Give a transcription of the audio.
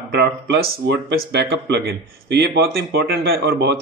DraftPlus WordPress backup plugin. तो ये बहुत इंपॉर्टेंट है और बहुत